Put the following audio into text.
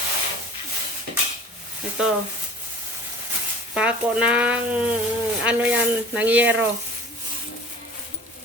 Ito. Pako ng ano yan, ng yero.